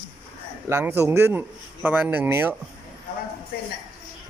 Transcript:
หลังสูงขึ้นประมาณ1 นิ้ว ประมาณ2 เส้นน่ะ